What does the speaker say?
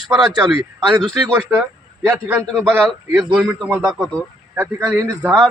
पुष्पराज चालू आहे. आणि दुसरी गोष्ट, या ठिकाणी तुम्ही बघाल, एक दोन मिनिट तुम्हाला दाखवतो. या ठिकाणी यांनी झाड.